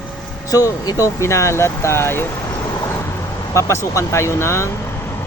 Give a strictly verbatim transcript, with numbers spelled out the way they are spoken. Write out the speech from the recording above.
So, ito, pinalad tayo. Papasukan tayo ng